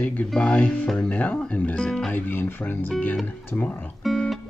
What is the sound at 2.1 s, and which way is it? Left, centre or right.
Speech, left.